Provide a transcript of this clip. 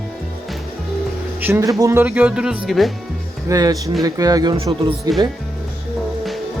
Şimdi bunları gördüğünüz gibi veya şimdilik veya görmüş olduğunuz gibi.